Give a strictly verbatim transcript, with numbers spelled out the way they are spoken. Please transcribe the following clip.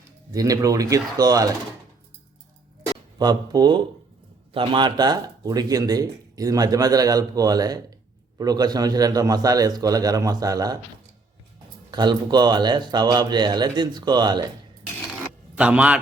దీన్ని ఇప్పుడు ఉడికించుకోవాలి. పప్పు టమాటా ఉడికింది. ఇది మధ్య మధ్యలో కలుపుకోవాలి. ఇప్పుడు ఒక చెంచాలంత మసాలా వేసుకోవాలి, గరం మసాలా కలుపుకోవాలి. స్టవ్ ఆఫ్ చేయాలి, దించుకోవాలి. టమాటా.